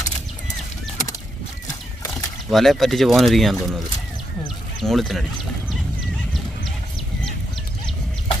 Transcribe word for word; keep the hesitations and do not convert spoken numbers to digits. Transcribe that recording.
വലയെ പറ്റിച്ച് പോകാനൊരുങ്ങിയാന്ന് തോന്നുന്നത്. മുകളിൽ തന്നെ അടിച്ചു.